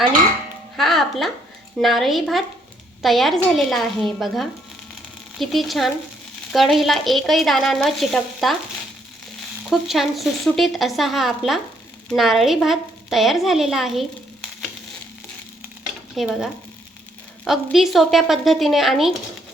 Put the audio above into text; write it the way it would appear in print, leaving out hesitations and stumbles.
आणि हा आपला नारळी भात तयार झालेला आहे. बघा किती छान, कढईला एकही दाणा न चिटकता खूप छान सुटसुटीत असा हा आपला नारळी भात तयार झालेला आहे. हे बघा, अगदी सोप्या पद्धतीने आणि.